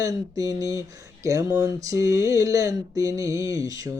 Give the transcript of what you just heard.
তিনি, কেমন ছিলেন তিনি?